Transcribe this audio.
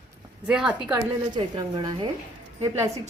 जे हाती काढलेलं चैत्रांगण आहे, हे प्लॅस्टिक.